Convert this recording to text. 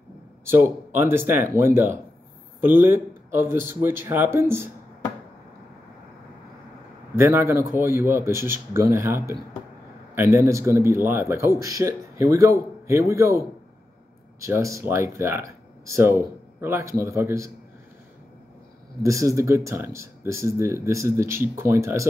So understand, when the flip of the switch happens, they're not going to call you up. It's just going to happen. And then it's going to be live. Like, oh shit, here we go. Here we go. Just like that. So relax, motherfuckers. This is the good times. This is the cheap coin time.